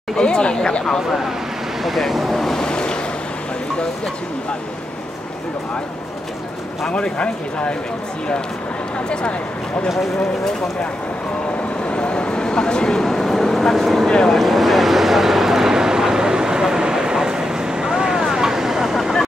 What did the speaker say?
好似入口啊！ OK。係應該1200年呢個牌。但係我哋頭先其實係明智啊！搭車上嚟。我哋去嗰個咩啊？德村，德村即係話要咩？